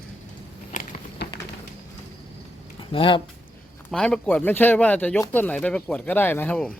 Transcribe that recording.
นะครับ ไม้ประกวดไม่ใช่ว่าจะยกต้นไหนไปประกวดก็ได้นะครับผม